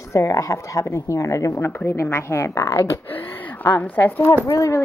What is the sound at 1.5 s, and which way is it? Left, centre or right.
A woman's voice, left.